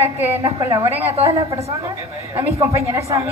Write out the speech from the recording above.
Que nos colaboren a todas las personas, a mis compañeras también.